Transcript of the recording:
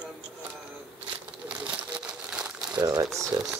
So let's just